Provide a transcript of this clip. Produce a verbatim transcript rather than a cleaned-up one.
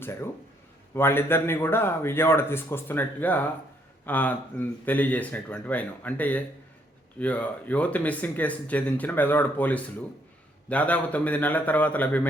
వాళ్ళిద్దరినీ కూడా విజయవాడ తీసుకొస్తున్నట్టుగా ఆ, తెలియజేసినటువంటి వైనం. అంటే యు- యువతి మిస్సింగ్ కేసు ఛేదించిన బెజవాడ పోలీసులు దాదాపు తొమ్మిది నెలల తర్వాత లభ్యమైన.